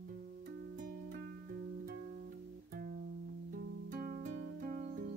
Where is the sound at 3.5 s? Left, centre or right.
Right.